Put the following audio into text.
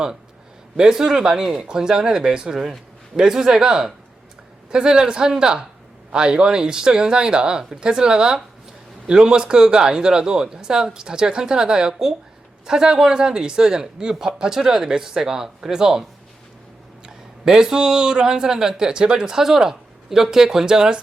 매수를 많이 권장을 해야 돼. 매수를. 매수세가 테슬라를 산다. 아, 이거는 일시적 현상이다. 그리고 테슬라가 일론 머스크가 아니더라도 회사 자체가 탄탄하다 해갖고 사자고 하는 사람들이 있어야 되잖아요. 이거 받쳐줘야 돼, 매수세가. 그래서 매수를 하는 사람들한테 제발 좀 사줘라, 이렇게 권장을 할.